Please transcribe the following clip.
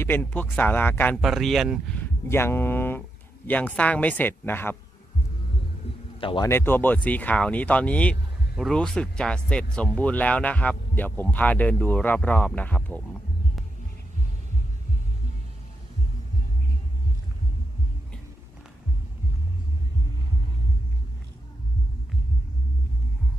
ที่เป็นพวกศาลาการประเรียน ยังสร้างไม่เสร็จนะครับ แต่ว่าในตัวโบสถ์สีขาวนี้ตอนนี้รู้สึกจะเสร็จสมบูรณ์แล้วนะครับเดี๋ยวผมพาเดินดูรอบๆนะครับผม